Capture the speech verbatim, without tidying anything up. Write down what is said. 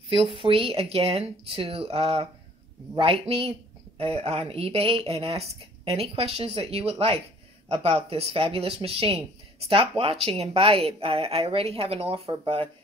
Feel free again to uh, write me uh, on eBay and ask any questions that you would like about this fabulous machine. Stop watching and buy it. I, I already have an offer, but